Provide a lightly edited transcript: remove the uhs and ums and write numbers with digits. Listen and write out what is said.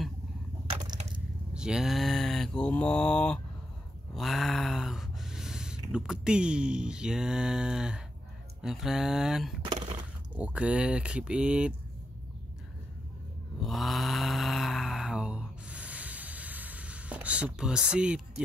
Yeah, go more. Wow. Look at the yeah, my friend. Okay, keep it. Wow. Super sheep.